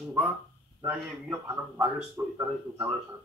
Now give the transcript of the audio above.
나이에 위협하는 말일 수도 있다는 인상을 받았다.